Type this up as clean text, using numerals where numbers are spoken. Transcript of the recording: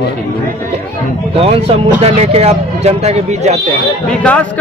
कौन सा मुद्दा लेके आप जनता के बीच जाते हैं? विकास।